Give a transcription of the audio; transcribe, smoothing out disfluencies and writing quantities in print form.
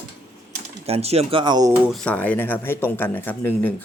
การเชื่อมก็เอาสายนะครับให้ตรงกันนะครับ 1 1